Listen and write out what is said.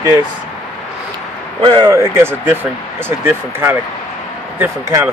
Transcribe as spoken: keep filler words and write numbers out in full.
Guess, well, it gets a different, it's a different kind of, different kind of.